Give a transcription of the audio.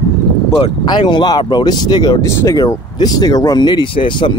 But I ain't gonna lie, bro. This nigga Rum Nitty said something.